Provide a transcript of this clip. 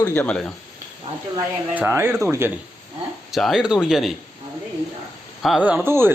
കുടിക്കാൻ മേല ഞാൻ. കാറ്റും മഴയും. ചായ എടുത്ത് കുടിക്കാനേ. ഏ? ചായ എടുത്ത് കുടിക്കാനേ. അവിടെ ഇരിക്കണം. ആ, അത് തണുത്ത് പോയി.